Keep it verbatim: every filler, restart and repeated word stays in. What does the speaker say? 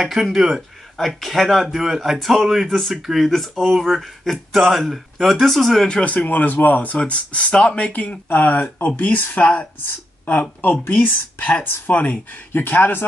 I couldn't do it. I cannot do it. I totally disagree. This over. It's done. Now, this was an interesting one as well. So it's stop making uh, obese fats, uh, obese pets funny. Your cat is not.